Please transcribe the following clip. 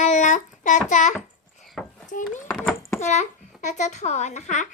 เราจะ เจมี่ เวลาเราจะถอนนะคะ